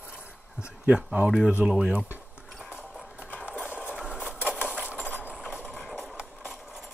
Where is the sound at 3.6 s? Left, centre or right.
Right.